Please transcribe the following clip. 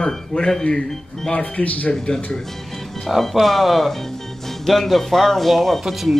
What modifications have you done to it? I've done the firewall. I put some